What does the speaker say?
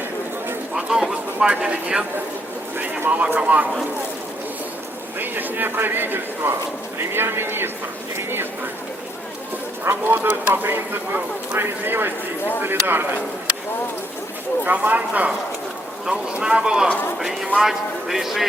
О том, выступать или нет, принимала команда. Нынешнее правительство, премьер-министр и министры работают по принципу справедливости и солидарности. Команда должна была принимать решения.